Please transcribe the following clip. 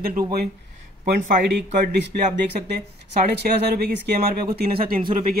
2.5D cut display आप देख सकते हैं। 6,500 रुपये की इसकी MRP आपको 3,300 रुपये की।